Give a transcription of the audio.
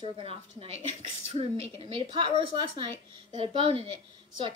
Stroganoff tonight, because that's what I'm making. I made a pot roast last night that had a bone in it, so I